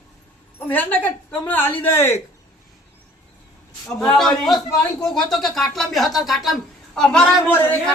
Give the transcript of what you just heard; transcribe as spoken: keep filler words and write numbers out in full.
આમ હેડ ને કે તમને હાલી દે એક. આ મોટા માણસ પાણી કોક હોય તો કે ખાટલામાં બેહતા, ખાટલામાં અમારા મોરે.